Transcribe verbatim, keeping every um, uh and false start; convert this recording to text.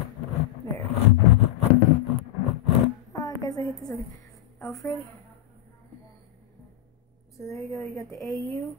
There. Ah, guys, I hate this. Okay. Alfred. So there you go. You got the A U.